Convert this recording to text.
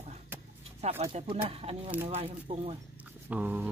สับเอาแต่พุ่นนะ อันนี้มันไม่ไหว มันปรุงไว้ อ๋อ